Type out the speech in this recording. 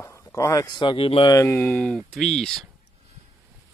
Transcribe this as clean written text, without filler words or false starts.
85.